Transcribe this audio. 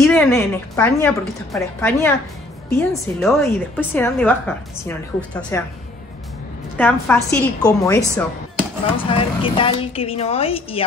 Viven en España, porque esto es para España, pídanselo y después se dan de baja si no les gusta, o sea, tan fácil como eso. Vamos a ver qué tal que vino hoy y